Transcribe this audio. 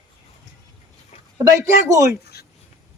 ভাই, কে কই?